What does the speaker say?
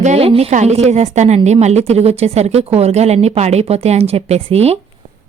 కూరగాయలన్నీ ఖాళీ చేసేస్తానండి, మళ్ళీ తిరిగి వచ్చేసరికి కూరగాయలన్నీ పాడైపోతాయి అని చెప్పేసి.